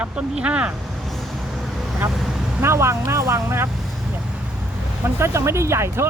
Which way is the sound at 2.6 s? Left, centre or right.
Right.